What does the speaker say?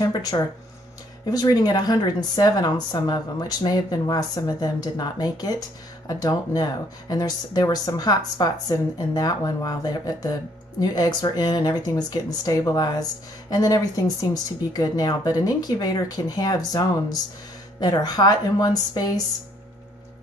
Temperature, it was reading at 107 on some of them, which may have been why some of them did not make it. I don't know. And there were some hot spots in that one while the new eggs were in and everything was getting stabilized. And then everything seems to be good now. But an incubator can have zones that are hot in one space.